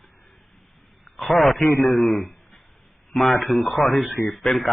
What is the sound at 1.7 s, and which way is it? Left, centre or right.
Speech, left.